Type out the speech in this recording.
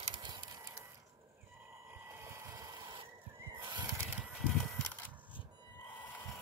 (no speech)